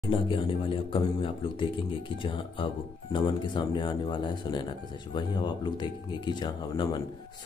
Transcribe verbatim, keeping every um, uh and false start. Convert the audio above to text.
के आने वाले अपकमिंग में आप लोग देखेंगे कि जहां अब नमन के सामने आने वाला है सुनैना का सच, वहीं अब आप लोग देखेंगे कि जहां अब नमन।